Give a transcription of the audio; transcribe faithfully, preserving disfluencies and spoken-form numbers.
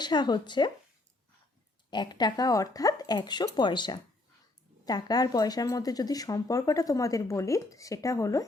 হচ্ছে এক টাকা, অর্থাৎ একশো পয়সা। টাকা আর পয়সার মধ্যে যদি সম্পর্কটা তোমাদের বলি, সেটা হলো।